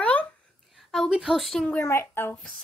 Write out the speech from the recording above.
I will be posting where my elves